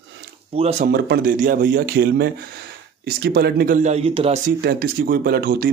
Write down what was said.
पूरा समर्पण दे दिया भैया खेल में। इसकी पलट निकल जाएगी 83, 33 की कोई पलट होती।